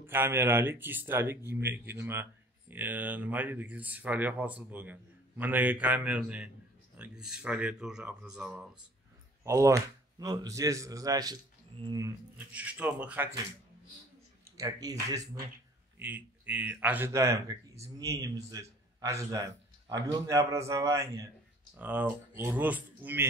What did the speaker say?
Kamerali kistalik nima deydi, gidrotsefaliya hosil bo'lgan. Многокамерная гидроцефалия тоже образовалась. Аллах, ну, здесь, значит, что мы хотим? Какие здесь мы и ожидаем, какие изменения мы здесь ожидаем? Объемное образование, рост уменьшился.